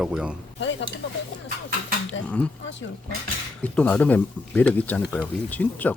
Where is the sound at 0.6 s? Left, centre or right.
Left.